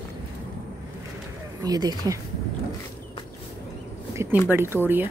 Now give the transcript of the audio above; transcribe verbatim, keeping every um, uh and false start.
ये देखें कितनी बड़ी तोरी है।